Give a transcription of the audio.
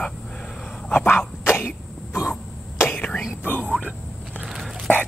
About food, catering food at